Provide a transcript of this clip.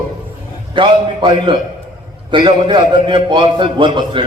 काल मी पाहिलं, त्याच्यामध्ये आदरणीय पवार साहेब वर बसलेले.